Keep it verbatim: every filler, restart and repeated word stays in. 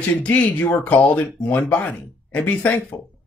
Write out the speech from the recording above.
Indeed you were called in one body, and be thankful.